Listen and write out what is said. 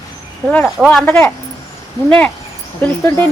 పిల్లడు ఓ అందగే నిన్నే పిలుస్తుంటే.